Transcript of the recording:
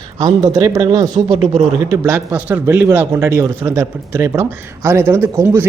அந்த திரைப்படங்கள்லாம் super duper ஒரு hit, black pastor, வெள்ளி விழா கொண்டாடிய ஒரு சிறந்த திரைப்படம். அதனைத் தொடர்ந்து கொம்பு.